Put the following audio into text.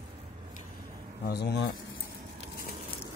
Hozir buni.